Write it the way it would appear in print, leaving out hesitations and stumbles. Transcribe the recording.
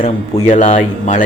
புயலாய் மழை.